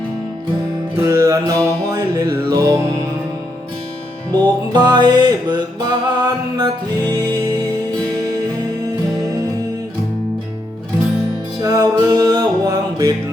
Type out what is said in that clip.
เรือน้อยเล่นลม โบกใบเบิกบานนาที ชาวเรือวางเบ็ด